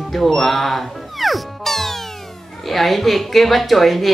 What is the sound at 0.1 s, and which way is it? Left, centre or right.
Speech, centre.